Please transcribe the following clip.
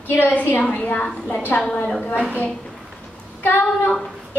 Quiero decir en realidad la charla, lo que va es que cada uno